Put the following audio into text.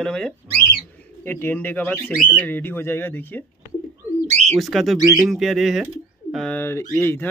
ना भैया? ये 10 डे के बाद सेल के लिए रेडी हो जाएगा। देखिए उसका तो ब्रीडिंग पेयर ये है और ये इधर।